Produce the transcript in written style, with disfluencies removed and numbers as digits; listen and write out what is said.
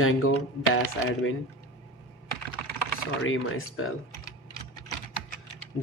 Django-admin, sorry my spell,